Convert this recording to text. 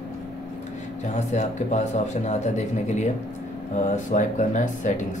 जहाँ से आपके पास ऑप्शन आता है देखने के लिए, स्वाइप करना है सेटिंग्स।